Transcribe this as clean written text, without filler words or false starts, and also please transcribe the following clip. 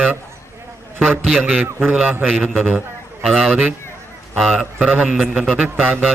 போட்டி அங்கே கூடுதலாக இருந்ததோ, அதாவது பிரமம் என்கின்றது தான்.